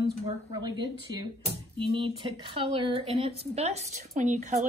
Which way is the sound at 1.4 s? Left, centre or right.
Centre.